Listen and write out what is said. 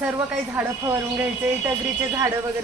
सर्व काही झाडं फवारून घ्यायचे, टगरीचे झाडं वगैरे.